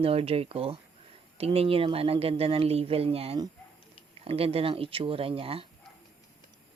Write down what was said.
In-order ko. Tingnan nyo naman, ang ganda ng label niyan. Ang ganda ng itsura niya.